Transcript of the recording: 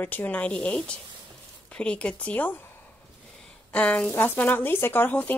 $2.98. Pretty good deal. And last but not least, I got a whole thing.